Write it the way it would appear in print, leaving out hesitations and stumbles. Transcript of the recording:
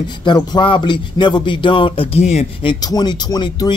that'll probably never be done again. In 2023,